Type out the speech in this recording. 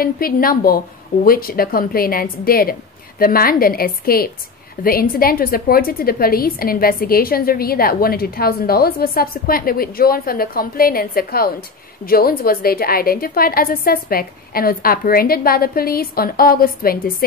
PIN number, which the complainant did. The man then escaped. The incident was reported to the police and investigations revealed that $100,000 was subsequently withdrawn from the complainant's account. Jones was later identified as a suspect and was apprehended by the police on August 26.